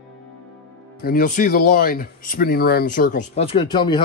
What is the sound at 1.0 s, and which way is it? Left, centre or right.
Speech, left.